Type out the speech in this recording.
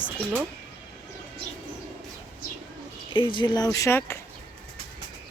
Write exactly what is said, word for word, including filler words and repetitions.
গুলো। এই যে লাউ শাক।